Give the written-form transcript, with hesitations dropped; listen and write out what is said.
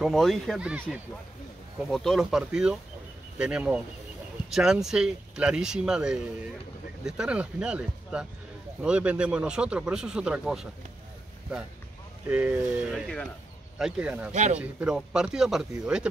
Como dije al principio, como todos los partidos, tenemos chance clarísima de estar en las finales, ¿tá? No dependemos de nosotros, pero eso es otra cosa, ¿tá? Hay que ganar. Hay que ganar, claro. Sí, pero partido a partido. Este